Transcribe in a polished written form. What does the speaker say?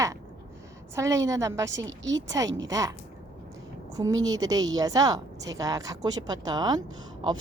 설레이는 언박싱 2차입니다. 국민이들에 이어서 제가 갖고 싶었던.